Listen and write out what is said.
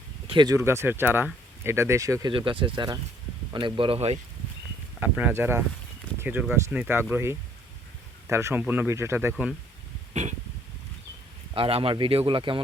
খেজুর গাছের চারা, এটা দেশীয় খেজুর গাছের চারা, অনেক বড় হয়। আপনারা যারা খেজুর গাছ নিতে আগ্রহী তারা সম্পূর্ণ ভিডিওটা দেখুন। আর আমার ভিডিওগুলো কেমন